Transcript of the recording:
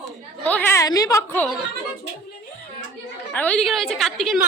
ও হ্যাঁ, মেয়ে পক্ষ। আর ওইদিকে রয়েছে কার্তিকের মা।